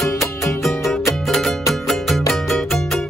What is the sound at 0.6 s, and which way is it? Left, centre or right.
Music, centre.